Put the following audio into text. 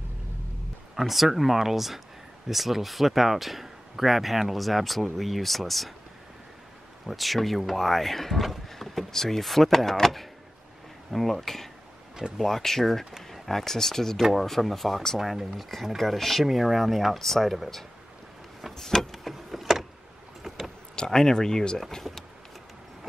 On certain models, this little flip out grab handle is absolutely useless. Let's show you why. So you flip it out and look, it blocks your access to the door from the Fox Landing. You kind of got to shimmy around the outside of it. So I never use it.